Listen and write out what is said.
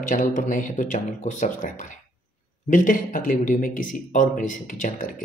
Channel पर नए हैं तो चैनल को सब्सक्राइब करें। मिलते हैं अगले वीडियो में किसी और मेडिसिन की जानकारी के।